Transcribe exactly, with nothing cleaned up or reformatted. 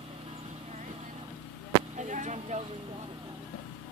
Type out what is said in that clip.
And he jumped over.